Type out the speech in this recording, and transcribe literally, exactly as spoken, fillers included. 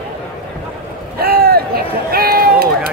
Oh, nice.